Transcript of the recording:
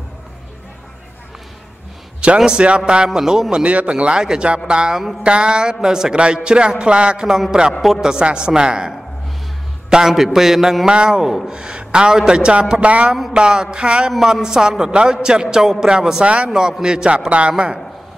ចឹងស្រាប់តែមនុស្សម្នាទាំងឡាយក៏ចាប់ផ្ដើមកើតនៅសេចក្តីជ្រះថ្លាក្នុងព្រះពុទ្ធសាសនា តាំងពីពេលហ្នឹងមក ឲ្យតែចាប់ផ្ដើមដល់ខែមនសនរដូវចិត្តចូលព្រះវស្សា នាំគ្នាចាប់ផ្ដើម។